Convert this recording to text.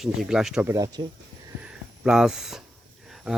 ইঞ্চি glass টপের আছে, plus.